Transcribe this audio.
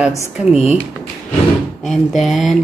Gloves kami. And then,